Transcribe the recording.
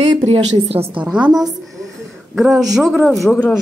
Priešais restoranas. Gražu, gražu, gražu.